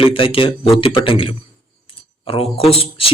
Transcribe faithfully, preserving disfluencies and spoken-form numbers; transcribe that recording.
മെത്രാപ്പോലീത്തായ്ക്ക് ബോധ്യപ്പെട്ടെങ്കിലും റോക്കോസ്.